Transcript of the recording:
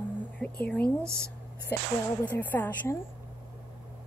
Her earrings fit well with her fashion.